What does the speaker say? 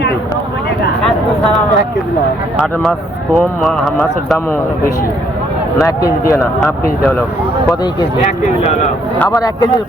হাটের মাছ কম, মাছের দামও বেশি। না, 1 কেজি দিও না, হাফ কেজি দেওয়া। কত কেজি? আবার 1 কেজি।